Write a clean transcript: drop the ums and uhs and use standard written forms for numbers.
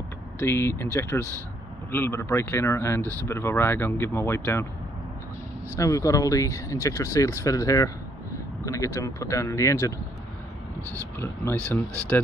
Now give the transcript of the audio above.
The injectors, a little bit of brake cleaner and just a bit of a rag and give them a wipe down. So now we've got all the injector seals fitted here. I'm going to get them put down in the engine. Just put it nice and steady.